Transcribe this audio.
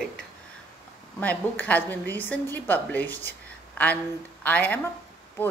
My book has been recently published and I am a poet.